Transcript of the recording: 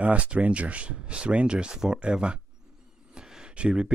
Are strangers, strangers forever. She repeated.